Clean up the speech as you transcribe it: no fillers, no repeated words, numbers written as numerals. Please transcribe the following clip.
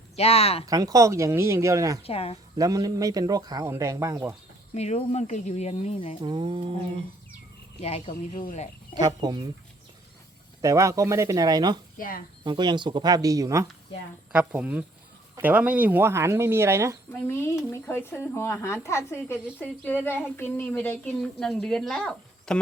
จ้า ขังคอกอย่างนี้อย่างเดียวเลยนะ จ้า แล้วมันไม่เป็นโรคขาอ่อนแรงบ้างบ่ ไม่รู้มันก็อยู่อย่างนี้แหละ อ๋อ เออยายก็ไม่รู้แหละ ครับผม แต่ว่าก็ไม่ได้เป็นอะไรเนาะ จ้า มันก็ยังสุขภาพดีอยู่เนาะ จ้า ครับผม แต่ว่าไม่มีหัวอาหารไม่มีอะไรนะ ไม่มีไม่เคยซื้อหัวอาหาร ถ้าซื้อก็จะซื้อเกลือได้ให้กินนี่ไม่ได้กิน1 เดือนแล้ว